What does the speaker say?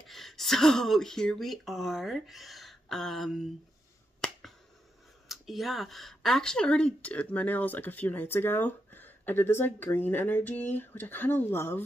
So here we are. Yeah, I actually already did my nails like a few nights ago. I did this like green energy, which I kind of love.